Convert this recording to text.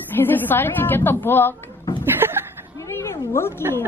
He's excited to get the book. You're not even looking.